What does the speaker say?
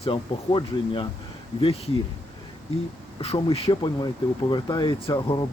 Походження Вяхір. І що ми ще помітили, повертається.